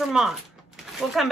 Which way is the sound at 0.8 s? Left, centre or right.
Centre.